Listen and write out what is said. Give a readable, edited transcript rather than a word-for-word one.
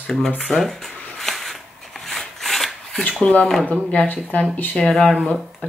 Hiç kullanmadım. Gerçekten işe yarar mı?